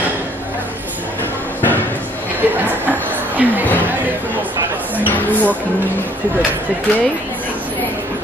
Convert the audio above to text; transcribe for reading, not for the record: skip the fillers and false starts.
Walking to the gate.